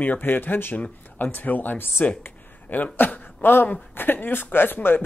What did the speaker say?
Me or pay attention until I'm sick. And I'm, "Mom, can you scratch my